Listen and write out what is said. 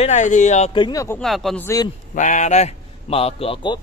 Cái này thì kính cũng là còn zin. Và đây, mở cửa cốp.